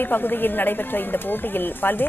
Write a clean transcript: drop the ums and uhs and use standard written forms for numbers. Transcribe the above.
பகுதியில் நடைபெற்ற இந்த போட்டியில் பல்வேறு